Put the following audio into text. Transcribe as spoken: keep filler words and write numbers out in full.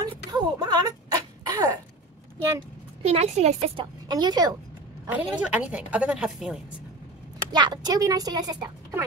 No, Mom. Uh, uh. Yeah, be nice to your sister. And you too. I didn't even do anything other than have feelings. Yeah, but do be nice to your sister. Come on.